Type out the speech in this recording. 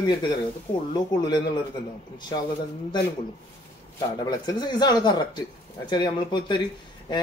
ചെറിയ ഇത് കൊള്ളൂ കൊള്ളൂല എന്നുള്ളൊരു ഇതുണ്ടാവും. ഇൻഷാ അല്ലാഹ് ഇത് എന്തായാലും കൊള്ളും. XXL സൈസാണ് കറക്റ്റ്. ചെറിയ നമ്മളിപ്പോ ഇത്തിരി.